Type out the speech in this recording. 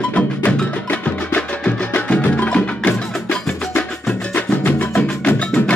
(no speech)